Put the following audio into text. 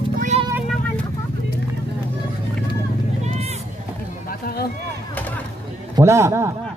Kuya, yan ng ano ko. Wala.